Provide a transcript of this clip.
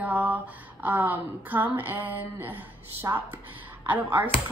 Y'all come and shop out of our.